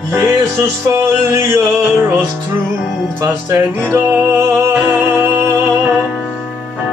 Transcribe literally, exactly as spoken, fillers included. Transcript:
Jesus följer oss trofast än idag.